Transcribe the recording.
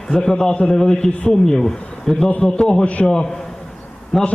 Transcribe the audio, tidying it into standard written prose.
Закрадався невеликий сумнів відносно того, що наша